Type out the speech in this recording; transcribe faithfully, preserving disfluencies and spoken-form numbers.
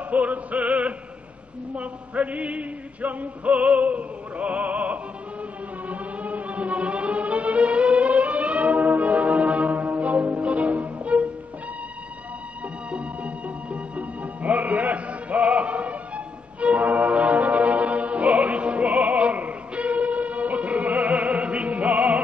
Forse, ma felice ancora. Arresta quali sguardi o tremi.